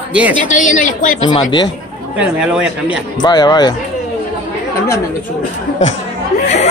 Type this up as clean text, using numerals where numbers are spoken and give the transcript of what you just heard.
10. Ya estoy yendo a la escuela. Y más 10. Espérame, ya lo voy a cambiar. Vaya, vaya. Cambiámelo, chulo.